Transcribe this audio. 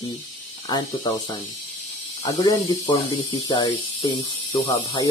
And 2000. Agrarian reform beneficiaries tend to have higher